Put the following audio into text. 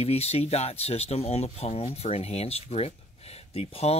EVC dot system on the palm for enhanced grip. The palm